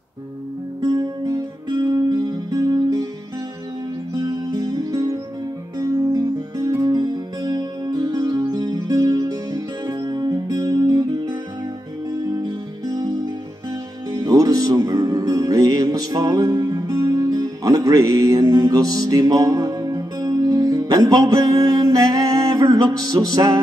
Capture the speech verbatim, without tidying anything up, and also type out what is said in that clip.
Though the summer rain was falling on a grey and gusty morn, Benbulben never looked so sad.